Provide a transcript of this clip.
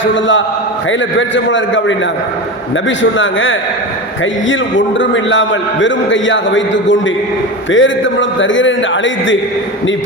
ரசூலுல்லாஹ், கையில் பேரிச்சம்பழம் இருக்கு அப்படின்னாங்க. நபி சொன்னாங்க, கையில் ஒன்றும் இல்லாமல் வெறும் கையாக வைத்துக்கொண்டு பேரித்தம்பழம் தருகிறேன் என்று அழைத்து நீ